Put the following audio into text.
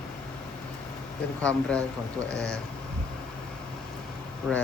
เป็นความแรงของตัวแอร์